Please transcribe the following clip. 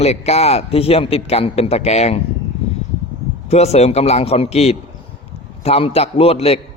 เหล็กกล้าที่เชื่อมติดกันเป็นตะแกรง เพื่อเสริมกำลังคอนกรีต ทำจากลวดเหล็ก